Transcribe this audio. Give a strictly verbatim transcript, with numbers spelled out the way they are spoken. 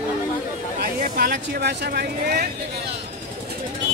आइए पालक चाहिए भाई साहब, आइए।